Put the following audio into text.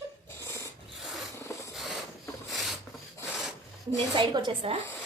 నేను సైడ్కి వచ్చేస్తా.